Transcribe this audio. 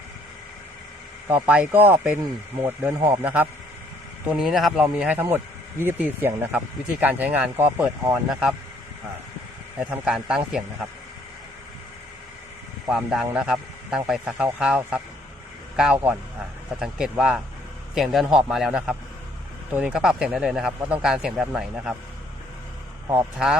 ต่อไปก็เป็นโหมดเดินหอบนะครับ ตัวนี้นะครับเรามีให้ทั้งหมด 24 เสียงนะครับ วิธีการใช้งานก็เปิด on นะครับ และทำการตั้งเสียงนะครับ ความดังนะครับ ตั้งไปสักคร่าวๆสัก 9 ก่อนจะสังเกตว่าเสียงเดินหอบมาแล้วนะครับ ตัวนี้ก็ปรับเสียงได้เลยนะครับ ว่าต้องการเสียงแบบไหนนะครับ หอบช้า